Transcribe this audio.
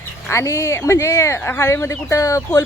आणि म्हणजे हवेमध्ये कुठं पोल.